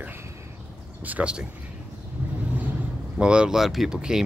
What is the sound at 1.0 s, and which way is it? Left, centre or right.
Speech, right.